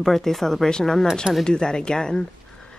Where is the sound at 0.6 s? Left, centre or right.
Centre.